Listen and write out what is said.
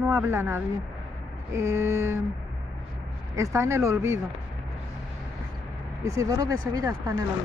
No habla nadie. Está en el olvido. Isidoro de Sevilla está en el olvido.